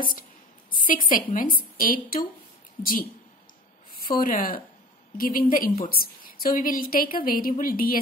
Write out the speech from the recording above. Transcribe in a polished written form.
Six segments A to G for giving the inputs. So we will take a variable.